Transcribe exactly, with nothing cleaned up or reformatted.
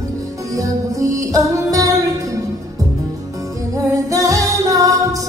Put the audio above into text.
The ugly American, thinner than.